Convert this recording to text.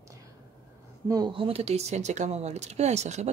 ნუ ჰომოთეტიის ცენტრზე გამავალი წრფე აისახება.